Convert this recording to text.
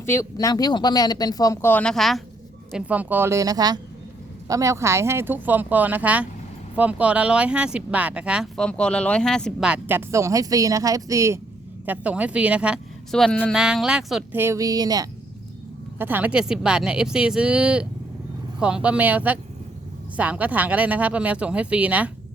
ฟิวนางผิวของป้าแมวเนี่ยเป็นฟอร์มกอนะคะ เป็นฟอร์มกอเลยนะคะ ป้าแมวขายให้ทุกฟอร์มกอนะคะ ฟอร์มกอละ150 บาทนะคะ ฟอร์มกอละ150 บาท จัดส่งให้ฟรีนะคะ FC จัดส่งให้ฟรีนะคะ ส่วนนางรากสดเทวีเนี่ย กระถางละ70 บาทเนี่ย FC ซื้อ ของป้าแมวสัก สามกระถางก็ได้นะคะป้าแมวส่งให้ฟรีนะ